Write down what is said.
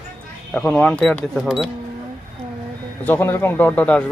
এখন ওয়ান টিয়ার দিতে হবে। যখন এরকম ডট ডট আসবে।